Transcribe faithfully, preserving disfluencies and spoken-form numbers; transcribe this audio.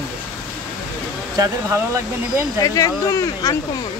যাদের ভালো লাগবে নেবেন, যাদের এটা একদম আনকমন।